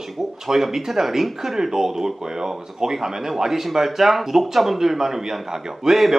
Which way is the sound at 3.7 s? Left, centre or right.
Centre.